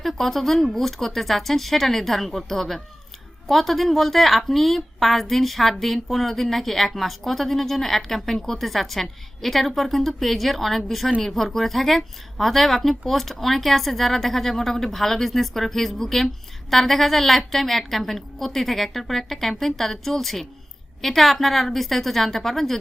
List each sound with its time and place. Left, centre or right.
0.0 s speech: centre